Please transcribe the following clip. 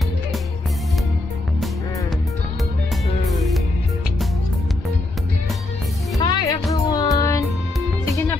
Hi everyone! Sige na.